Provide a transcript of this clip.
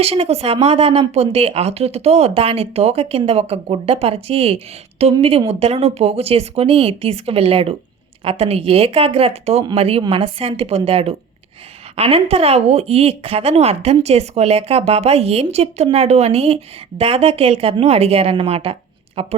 అన్వేషణకు సమాధానం పొందే ఆతృతతో దాని తోక కింద ఒక గుడ్డ పరిచి 9 ముద్దలను పోగు చేసుకొని తీసుకువెళ్ళాడు. అతను ఏకాగ్రతతో మరియు మనశ్శాంతి పొందాడు. అనంతరావు ఈ కథను అర్థం చేసుకోలేక బాబా ఏం చెప్తున్నాడు అని దాదా కేల్కర్ను అడిగారన్నమాట. అప్పుడు